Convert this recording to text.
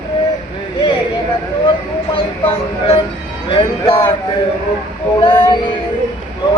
ஏகென தோல் உமை பங்கன் வெண்காட்டு முக்குளநீர்.